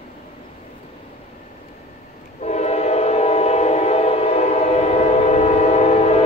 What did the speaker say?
(no speech)